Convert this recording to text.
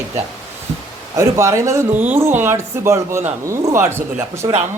അവർ പറയുന്നത് 100 watts bulb എന്നാണ്. 100 watts ഒന്നുമില്ല, പക്ഷെ ഒരു